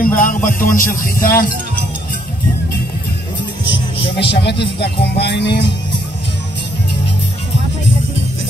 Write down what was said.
4 טון של חיטה שמשרתת את הקומביינים.